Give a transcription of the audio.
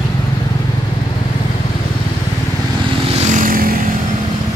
(no speech)